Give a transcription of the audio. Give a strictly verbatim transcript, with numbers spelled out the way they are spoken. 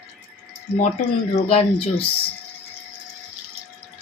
Mutton rogan josh.